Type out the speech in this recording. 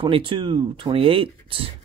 22, 28.